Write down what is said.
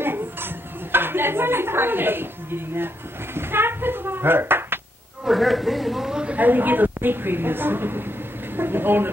That's funny. Getting that. Hey. Over here. How do you get those sneak previews?